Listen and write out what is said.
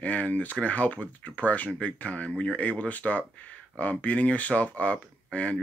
And it's going to help with depression big time when you're able to stop beating yourself up and